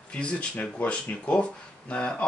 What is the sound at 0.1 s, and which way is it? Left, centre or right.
Speech, left.